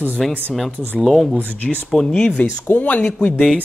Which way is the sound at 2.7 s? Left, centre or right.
Left.